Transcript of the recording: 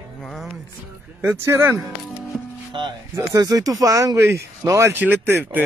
No mames. Ed Sheeran. Soy tu fan, güey. No, al chile te.